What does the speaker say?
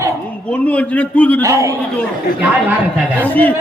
உன் பொண்ணு வந்துச்சுன்னா தூக்கிட்டு தான் கூட்டிட்டு வரும். யார் யாரு?